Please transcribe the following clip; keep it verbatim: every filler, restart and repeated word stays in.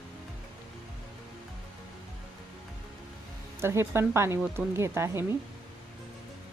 तर हे पण पाणी ओतून घेत आहे मी.